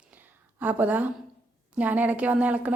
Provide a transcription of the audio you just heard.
അപ്പോൾ ദാ ഞാൻ ഇടയ്ക്ക് വന്ന് ഇളക്കണ.